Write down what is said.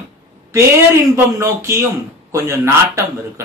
பேரின்பம் நோக்கியும் கொஞ்சம் நாட்டம் இருக்கணும்.